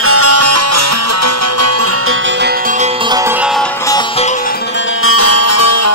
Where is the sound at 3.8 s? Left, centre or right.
Centre.